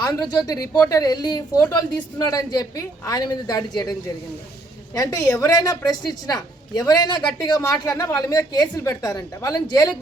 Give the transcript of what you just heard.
Andhra Jyothi reporter వెళ్ళి ఫోటోలు తీస్తున్నాడని చెప్పి ఆయన మీద దాడి చేయడం జరిగింది. అంటే ఎవరైనా ప్రశ్నించినా, ఎవరైనా గట్టిగా మాట్లాడినా వాళ్ళ మీద కేసులు పెడతారంట, వాళ్ళని జైలుకు.